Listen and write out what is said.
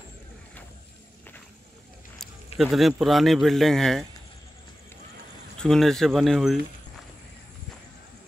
कितनी पुरानी बिल्डिंग है, चूने से बनी हुई।